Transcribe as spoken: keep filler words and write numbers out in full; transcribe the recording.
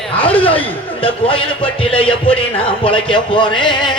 ஆடுதாயி. இந்த கோயில்பட்டியில எப்படி நான் பொழைக்க போறேன்?